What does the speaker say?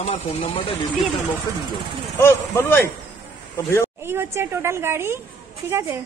আমার ফোন নাম্বারটা ডিসক্রিপশন বক্সে দিয়ে দেবো। ও বলু ভাই, তো ভैया এই হচ্ছে টোটাল গাড়ি, ঠিক আছে।